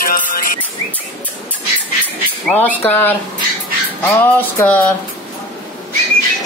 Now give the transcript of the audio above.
Oscar, Oscar.